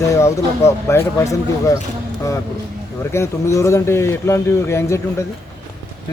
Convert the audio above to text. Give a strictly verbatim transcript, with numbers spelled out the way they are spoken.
అవతల బ- బయట పర్సన్కి ఒక ఆ, ఇప్పుడు ఎవరికైనా తొమ్మిదో రోజు అంటే ఎట్లాంటి ఒక యాంగ్జైటీ ఉంటుంది.